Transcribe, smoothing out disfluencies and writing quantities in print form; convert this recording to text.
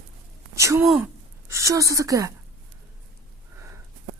Чому? Що це таке?